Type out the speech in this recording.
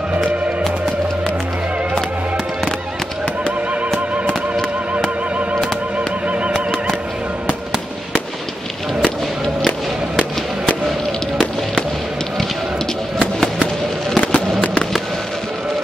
(no speech)